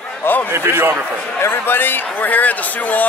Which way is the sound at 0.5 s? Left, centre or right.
Right.